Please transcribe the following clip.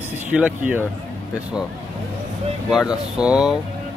Esse estilo aqui, ó, pessoal. Guarda-sol.